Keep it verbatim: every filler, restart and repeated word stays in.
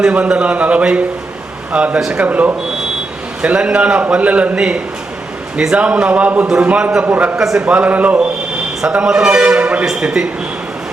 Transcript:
పంతొమ్మిది వందల నలభై ఆ దశకంలో తెలంగాణ పల్లెలన్నీ నిజాం నవాబు దుర్మార్గపు రక్కసి పాలనలో సతమతమవుతున్నటువంటి స్థితి.